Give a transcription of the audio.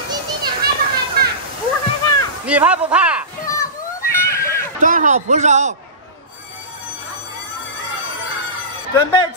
弟弟，你害不害怕？不害怕。你怕不怕？我不怕。抓好扶手，准备。